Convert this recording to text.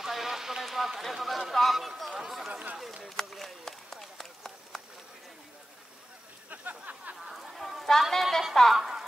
よろしくお願いします。ありがとうございました。残念でした。